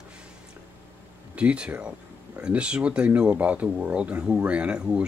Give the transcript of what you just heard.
Detailed. And this is what they knew about the world and who ran it, who was